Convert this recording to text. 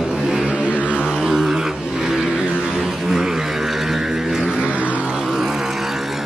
(no speech)